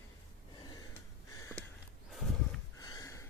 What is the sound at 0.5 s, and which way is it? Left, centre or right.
Gasp, centre.